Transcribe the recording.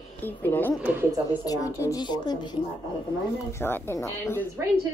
You know, the kids obviously aren't doing sports or anything like that at the moment. So I don't know. And as renters,